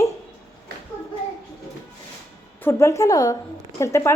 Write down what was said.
Football খেলো? খেলতে পারো?